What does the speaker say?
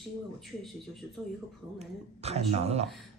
是因为我确实就是作为一个普通男人太难了。